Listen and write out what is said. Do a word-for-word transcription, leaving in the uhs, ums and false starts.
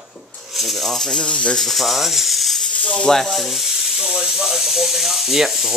A little bit off right now. There's the fog. So blasting. What, so like, what, like the whole thing up? Yep, the whole.